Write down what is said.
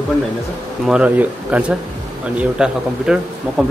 पनि होइन छ। म र यो कान्छा अनि एउटा कम्प्युटर, म कम्प्युटर।